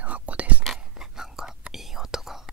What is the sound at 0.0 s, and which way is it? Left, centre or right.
Whispering, centre.